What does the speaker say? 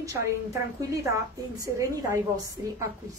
In tranquillità e in serenità i vostri acquisti.